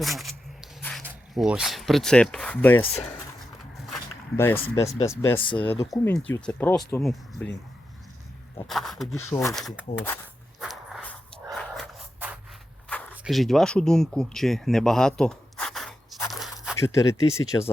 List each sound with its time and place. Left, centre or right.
0.0 s speech: centre
0.8 s a sound: centre
1.0 s speech: centre
4.7 s speech: centre
8.6 s speech: centre
9.3 s speech: centre
9.6 s speech: centre
10.6 s walk: centre
11.8 s a sound: centre
16.7 s speech: centre